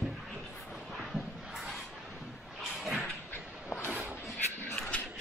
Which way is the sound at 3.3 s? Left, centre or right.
Left.